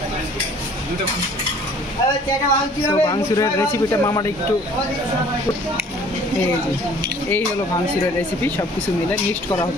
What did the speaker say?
তো ভাঙচুরের রেসিপিটা মামার একটু, এই যে এই হলো ভাঙচুরের রেসিপি, সব কিছু মিলে মিক্সড করা হচ্ছে।